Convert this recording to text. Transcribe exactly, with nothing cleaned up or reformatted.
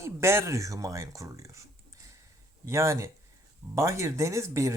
Berri Hümayun kuruluyor. Yani Bahir deniz, Berri.